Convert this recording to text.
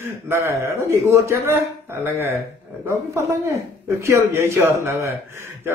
ហ្នឹងហើយ គេអួតចឹងណា ហ្នឹងហើយ ក៏ប៉ុណ្្នឹងឯង ខ្ជិលនិយាយច្រើនហ្នឹងហើយ។